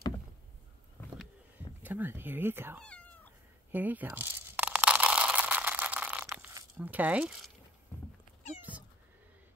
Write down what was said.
Come on, here you go. Here you go. Okay. Oops.